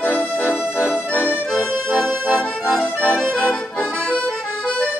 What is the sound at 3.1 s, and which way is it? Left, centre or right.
Accordion, centre.